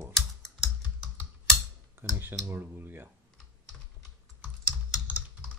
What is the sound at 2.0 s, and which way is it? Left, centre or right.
Speech, right.